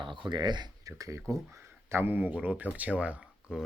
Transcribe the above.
정확하게 이렇게 있고 나무목으로 벽체와 그